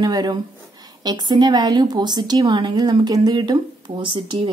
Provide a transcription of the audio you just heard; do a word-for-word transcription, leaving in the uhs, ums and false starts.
വരും? എക്സിന്റെ value positive ആണെങ്കിൽ നമുക്ക് എന്ത് കിട്ടും? പോസിറ്റീവ്.